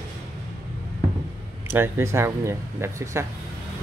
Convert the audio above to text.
Đây phía sau cũng vậy, đẹp xuất sắc.